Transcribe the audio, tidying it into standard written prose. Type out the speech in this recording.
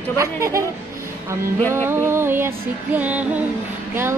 Coba nyanyi dulu. Amboy asiknya.